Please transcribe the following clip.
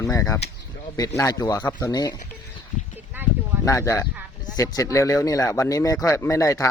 แม่ครับ ปิดหน้าจั่วครับตอนนี้ ปิดหน้าจั่ว น่าจะเสร็จเร็วๆนี่แหละ วันนี้ไม่ค่อยไม่ได้ทา